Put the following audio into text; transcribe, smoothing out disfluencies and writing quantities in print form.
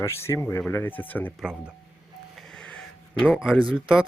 H7, виявляється, це неправда. Ну, а результат.